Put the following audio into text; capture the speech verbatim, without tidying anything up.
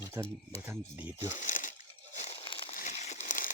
บ่ทันบ่ทันดีดอยู่